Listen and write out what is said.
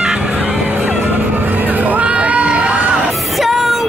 So